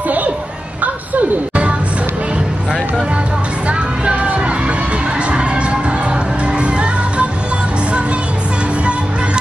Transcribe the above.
Safe ang sulit. Tayo ito.